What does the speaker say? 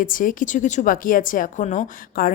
কিছু কিছু বাকি আছে এখনও, কারণ।